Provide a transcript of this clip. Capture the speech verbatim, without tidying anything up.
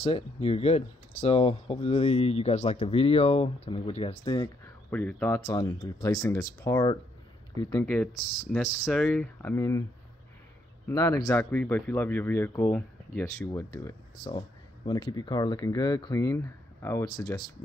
That's it, you're good. So hopefully you guys like the video. Tell me what you guys think. What are your thoughts on replacing this part? Do you think it's necessary? I mean, not exactly, but if you love your vehicle, yes, you would do it. So you wanna keep your car looking good, clean, I would suggest.